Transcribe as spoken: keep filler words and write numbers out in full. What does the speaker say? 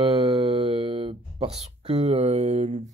Euh, parce que euh,